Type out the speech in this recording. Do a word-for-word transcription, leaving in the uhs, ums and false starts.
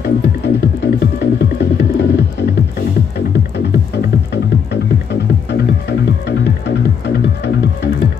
(no speech)